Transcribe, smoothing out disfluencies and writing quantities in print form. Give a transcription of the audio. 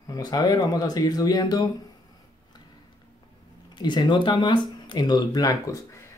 Vamos a ver, vamos a seguir subiendo. Y se nota más en los blancos.